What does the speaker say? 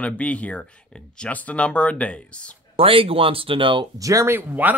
To be here in just a number of days. Greg wants to know, Jeremy, why don't